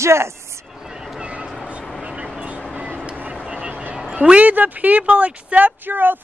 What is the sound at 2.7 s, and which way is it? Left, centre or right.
Vehicle, right.